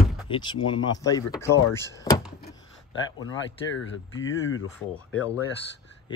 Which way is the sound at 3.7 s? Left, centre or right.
Left.